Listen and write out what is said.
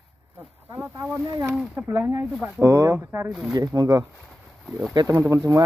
Kalau tawonnya yang sebelahnya itu, Pak, tuh, yang besar itu. Iya, monggo. Oke, teman-teman semua.